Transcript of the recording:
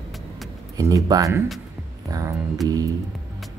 Ini ban yang di.